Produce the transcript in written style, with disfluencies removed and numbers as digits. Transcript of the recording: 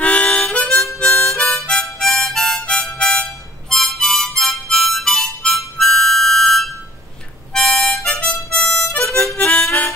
(no speech)